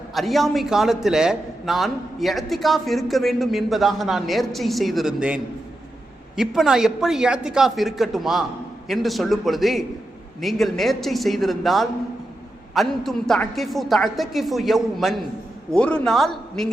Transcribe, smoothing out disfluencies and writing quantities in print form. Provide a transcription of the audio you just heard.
அறியாமை காலத்தில் நான் இஅ்திகாஃப் இருக்க வேண்டும் என்பதாக நான் நேர்ச்சை செய்திருந்தேன். இப்போ நான் எப்படி இஅ்திகாஃப் இருக்கட்டுமா என்று சொல்லும் பொழுது, நீங்கள் நேர்ச்சை செய்திருந்தால் அன்தும் தஅகிஃபு யௌமன், ஒரு நாள் நீங்கள்